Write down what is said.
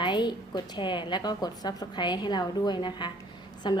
ลค์กดแชร์ และก็กด Subscribe ให้เราด้วยนะคะสำหรับ